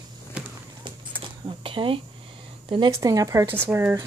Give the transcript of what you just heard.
Okay. The next thing I purchased were